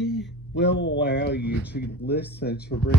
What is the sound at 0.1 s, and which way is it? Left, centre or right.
Speech, left.